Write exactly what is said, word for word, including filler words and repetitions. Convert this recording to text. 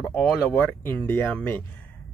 All over India में।